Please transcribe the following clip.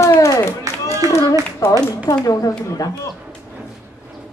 시도를 했던 이창용 선수입니다.